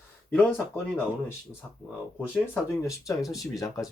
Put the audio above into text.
이런 사건이 나오는 곳이 사도행전 10장에서 12장까지.